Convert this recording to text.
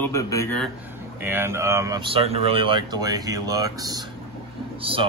Little bit bigger, and I'm starting to really like the way he looks. So.